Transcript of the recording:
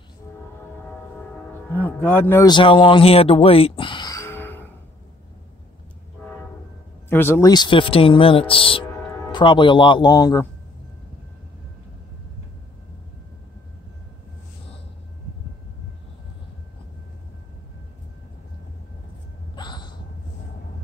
Well, God knows how long he had to wait. It was at least 15 minutes, probably a lot longer.